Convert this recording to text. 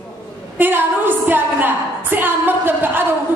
Inaan u istaagnaa si aan mar dambe cadow.